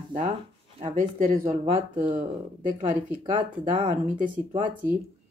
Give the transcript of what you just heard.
Da? Aveți de rezolvat, de clarificat, da, anumite situații.